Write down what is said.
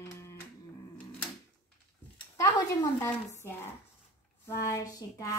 Carro de mudança vai chegar.